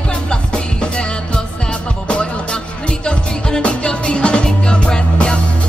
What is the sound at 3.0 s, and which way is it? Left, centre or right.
Music, left.